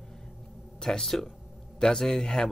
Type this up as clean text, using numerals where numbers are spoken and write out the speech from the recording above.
Test 2. Does it have